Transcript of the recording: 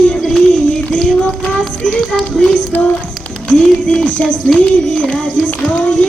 Мрії, диво казки так близько, діти щасливі, радісно.